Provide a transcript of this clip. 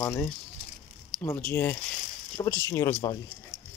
Mam nadzieję, ciekawe, czy się nie rozwali.